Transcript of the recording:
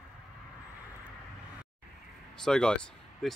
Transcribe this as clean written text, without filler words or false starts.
So guys, this